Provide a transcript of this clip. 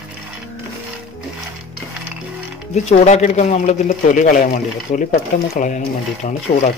ഇത് ചൂടാക്കിയെടുക്കുന്നത് നമ്മളിതിന്റെ തൊലി കളയാൻ വേണ്ടിയിട്ട്, തൊലി പെട്ടെന്ന് കളയാനും വേണ്ടിയിട്ടാണ് ചൂടാക്കി.